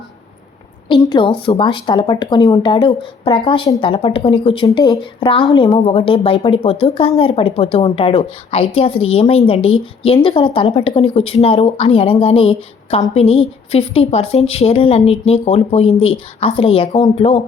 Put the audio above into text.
ఇంట్లో సుభాష్ తల పట్టుకొని ఉంటాడు. ప్రకాశం తల పట్టుకొని కూర్చుంటే రాహుల్ ఏమో ఒకటే భయపడిపోతూ కంగారు పడిపోతూ ఉంటాడు. అయితే అసలు ఏమైందండి, ఎందుకు అలా తల పట్టుకొని కూర్చున్నారు అని అనగానే కంపెనీ 50% షేర్లన్నింటినీ కోల్పోయింది. అసలు అకౌంట్లో